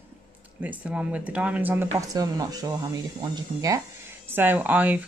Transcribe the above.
It's the one with the diamonds on the bottom. I'm not sure how many different ones you can get. So I've